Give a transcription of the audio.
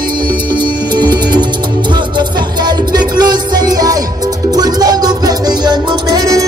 Bëgg fexeel béglu sa yaay, bul nangu benn yoon mu mere.